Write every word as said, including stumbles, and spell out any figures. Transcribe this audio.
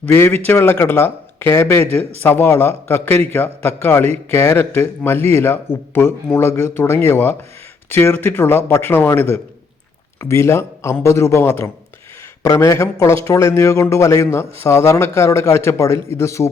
വേവിച്ച വെള്ളക്കടല, കാബേജ്, സവാള, കക്കരിക്ക, തക്കാളി, കാരറ്റ്, മല്ലിയില, ഉപ്പ്, മുളക് തുടങ്ങിയവ ചേർത്തിട്ടുള്ള ഭക്ഷണമാണിത്. വില അമ്പത് രൂപ മാത്രം. പ്രമേഹം, കൊളസ്ട്രോൾ എന്നിവ കൊണ്ട് വലയുന്ന സാധാരണക്കാരുടെ കാഴ്ചപ്പാടിൽ ഇത്.